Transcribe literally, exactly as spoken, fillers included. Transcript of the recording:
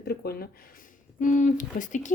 Прикольно. Ось такі.